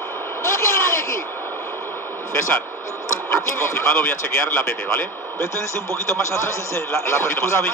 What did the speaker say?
No quiero a nadie aquí. César, confirmado, voy a chequear la PP, ¿vale? Vete desde un poquito más atrás, desde la apertura.